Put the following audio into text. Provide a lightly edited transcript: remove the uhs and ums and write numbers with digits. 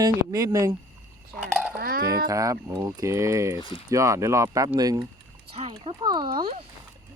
งอีกนิดนึง ใช่ครับ โอเคครับ โอเค สุดยอด เดี๋ยวรอแป๊บหนึ่ง ใช่ครับผม